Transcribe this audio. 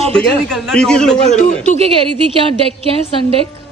ठीक है? प्रीति से लूंगा। तू क्या कह रही थी, क्या डेक क्या है? सन डेक।